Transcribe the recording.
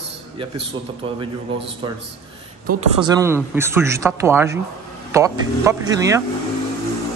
E a pessoa tatuada vai divulgar os stories. Então eu tô fazendo um estúdio de tatuagem top, top de linha.